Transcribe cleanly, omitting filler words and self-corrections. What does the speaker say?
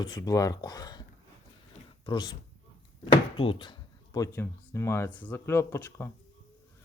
Цю дверку. Просто тут потім знімається закльопочка.